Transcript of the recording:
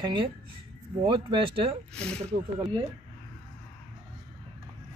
बहुत बेस्ट है। बंद करके ऊपर कर लिए।